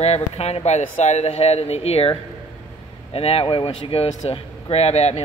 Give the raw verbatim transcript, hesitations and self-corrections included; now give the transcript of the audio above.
Grab her kind of by the side of the head and the ear, and that way when she goes to grab at me,